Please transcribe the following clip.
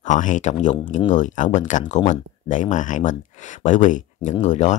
Họ hay trọng dụng những người ở bên cạnh của mình để mà hại mình, bởi vì những người đó.